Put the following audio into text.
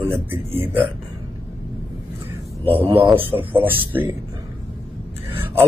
بالإيمان. اللهم انصر فلسطين.